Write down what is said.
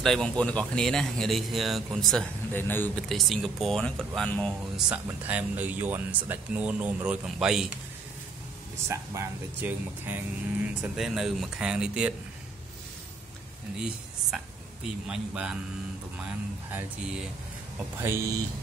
ដីបងប្អូនទាំងអស់គ្នាណាថ្ងៃនេះកូនសិស្សដែលនៅប្រទេសសិង្ហបុរីហ្នឹងគាត់បានមកសាក់បន្ថែមនៅយ័ន្តស្ដេចនួន108វាសាក់បានតែជើងមួយខាងសិនទេនៅមួយខាងនេះទៀតនេះសាក់ពីមិញបានប្រហែលប្រហែលជា20។